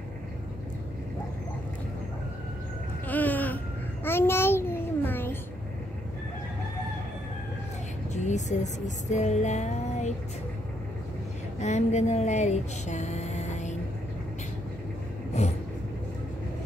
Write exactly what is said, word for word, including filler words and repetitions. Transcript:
Uh, Jesus is the light. I'm gonna let it shine.